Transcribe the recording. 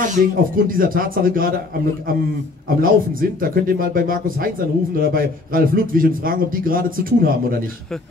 Wegen aufgrund dieser Tatsache gerade am Laufen sind. Da könnt ihr mal bei Markus Heinz anrufen oder bei Ralf Ludwig und fragen, ob die gerade zu tun haben oder nicht.